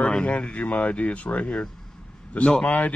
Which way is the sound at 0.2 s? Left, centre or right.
Left.